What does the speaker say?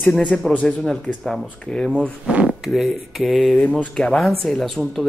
Es en ese proceso en el que estamos, queremos que avance el asunto.